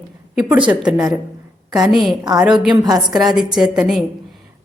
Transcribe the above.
ఇప్పుడు చెప్తున్నారు. కానీ ఆరోగ్యం భాస్కరాదిచ్చేతని.